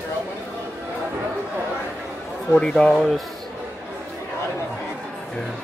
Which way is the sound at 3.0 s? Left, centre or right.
Centre.